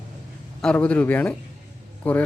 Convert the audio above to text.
60 രൂപയാണ് കൊറിയർ.